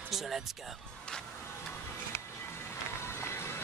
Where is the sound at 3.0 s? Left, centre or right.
Left.